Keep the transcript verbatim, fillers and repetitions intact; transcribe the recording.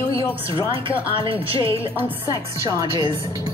New York's Rikers Island jail on sex charges.